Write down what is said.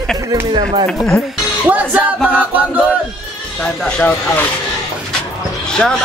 Hindi naman. What's up, mga kwanggol? Time to shout out. Shout